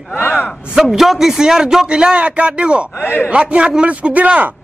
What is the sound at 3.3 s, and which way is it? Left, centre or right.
A man's voice, right.